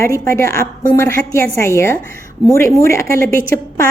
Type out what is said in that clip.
Daripada pemerhatian saya, murid-murid akan lebih cepat.